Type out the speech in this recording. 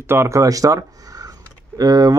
Arkadaşlar.